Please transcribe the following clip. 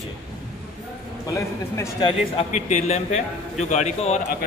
मतलब इसमें स्टाइलिश आपकी टेल लैंप है जो गाड़ी को और।